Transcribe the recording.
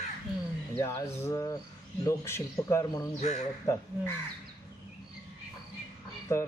म्हणजे आज लोक शिल्पकार म्हणून जे ओळखतात, तर.